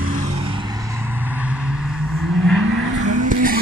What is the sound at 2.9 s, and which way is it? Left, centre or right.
Vehicle, right.